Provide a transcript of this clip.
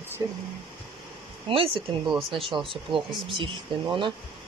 У Мэйзикин было сначала все плохо с психикой, но она.